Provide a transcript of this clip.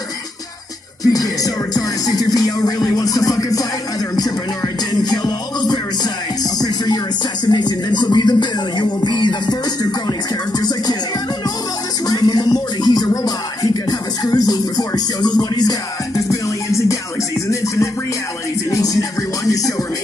Begin. So retarded C-3PO really wants to fucking fight. Either I'm tripping or I didn't kill all those parasites. I'll pay for your assassination, then she'll be the bill. You will be the first of Groening's characters I kill. See, I don't know about this, Rick. Morty, he's a robot. He could have a screws loose before he shows us what he's got. There's billions of galaxies and infinite realities, and each and every one your show remains.